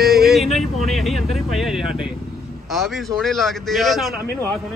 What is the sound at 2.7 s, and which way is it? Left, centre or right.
Speech, centre.